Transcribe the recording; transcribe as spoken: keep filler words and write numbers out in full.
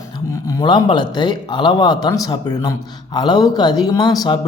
முலாம்பழத்தை அளவாக தான் சாப்பிடணும். அளவுக்கு அதிகமாக சாப்பிட.